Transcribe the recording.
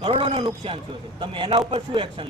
કરોડોનું નુકસાન થયું છે. તમે એના ઉપર શું એક્શન?